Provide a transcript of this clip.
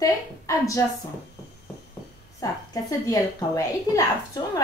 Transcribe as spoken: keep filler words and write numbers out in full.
T adjacent. صافي، ثلاثة ديال القواعد الا عرفتهم.